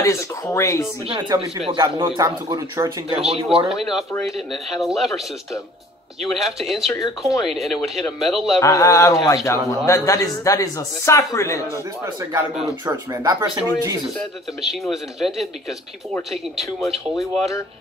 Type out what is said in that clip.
Is crazy. You're gonna tell me people got no time to go to church and get holy water? The machine was coin operated and it had a lever system. You would have to insert your coin and it would hit a metal lever. I don't like that one. That is a sacrilege. No, this person gotta go to church, man. That person needs Jesus. Said that the machine was invented because people were taking too much holy water.